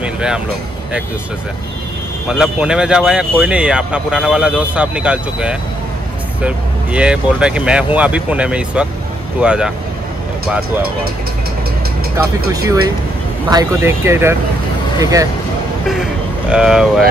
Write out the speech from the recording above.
मिल रहे हैं हम लोग एक दूसरे से। मतलब पुणे में जब आया कोई नहीं है, अपना पुराना वाला दोस्त सब निकाल चुके हैं। सिर्फ ये बोल रहा है कि मैं हूँ अभी पुणे में इस वक्त, तू आ जा। तो बात हुआ। काफ़ी खुशी हुई भाई को देख के इधर, ठीक है।